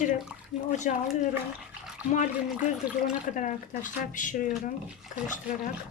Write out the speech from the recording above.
Ocağa alıyorum. Muhallebimi göz göz olana kadar arkadaşlar pişiriyorum karıştırarak.